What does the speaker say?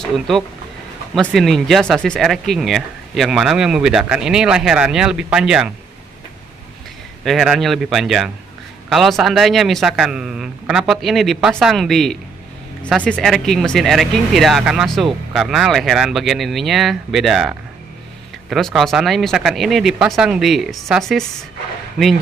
Untuk mesin Ninja sasis RX-King ya, yang mana yang membedakan ini leherannya lebih panjang. Leherannya lebih panjang. Kalau seandainya misalkan knalpot ini dipasang di sasis RX-King, mesin RX-King tidak akan masuk karena leheran bagian ininya beda. Terus kalau seandainya misalkan ini dipasang di sasis Ninja